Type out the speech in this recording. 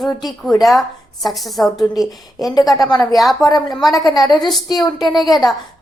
కూడా సక్సెస్ అవుతుంది. ఎందుకంటే మన వ్యాపారంలో మనకు నరదృష్టి ఉంటేనే కదా.